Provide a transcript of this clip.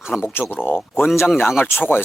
하는 목적으로 권장량을 초과해서.